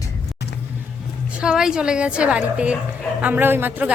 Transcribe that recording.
সবাই চলে গেছে বাড়িতে, আমরা ওই মাত্র।